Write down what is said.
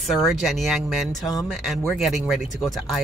Surge and Yang Mentum, and we're getting ready to go to